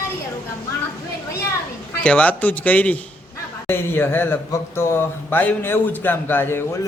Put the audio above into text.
માણસ જોઈને વયા આવી. કે વાતું જ કરી હે. લગભગ તો બાયુને એવું જ કામકાજ હોય. ઓલું.